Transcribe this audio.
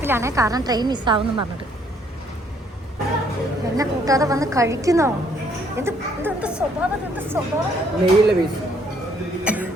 ാണ് കാരണം ട്രെയിൻ മിസ്സാവുമെന്ന് പറഞ്ഞിട്ട് എന്നെ കൂട്ടാതെ വന്ന് കഴിക്കുന്നോ? എന്ത് എന്ത് സ്വഭാവം, എന്ത് സ്വഭാവം! നെയ്യിലെ പീസ്.